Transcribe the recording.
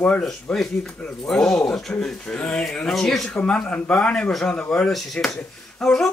Wireless. Very few people had wireless. Oh, true, true. And she used to come in, and Barney was on the wireless. She said, I was up.